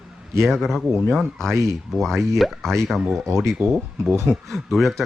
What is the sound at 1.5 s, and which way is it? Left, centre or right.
Speech, right.